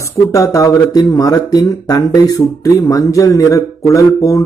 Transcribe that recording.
கஸ்குட்டா தாவரத்தின் மரத்தின் தண்டை சுற்றி மஞ்சள் நிற குழல் போன்ற.